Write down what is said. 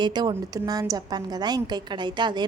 అయితే వండుతున్నా అని చెప్పాను కదా, ఇంకా ఇక్కడైతే అదే.